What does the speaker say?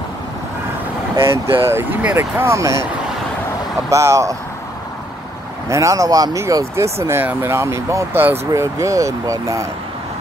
And he made a comment about, man, I don't know why Migos dissing him, and I mean, Bonta's real good and whatnot.